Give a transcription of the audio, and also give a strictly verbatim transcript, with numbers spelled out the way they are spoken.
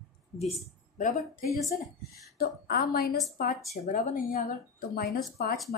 વીસ, બરાબર થઈ જશે ને? તો આ માઇનસ પાંચ છે, બરાબર ને? અહીંયા આગળ તો માઇનસ પાંચ.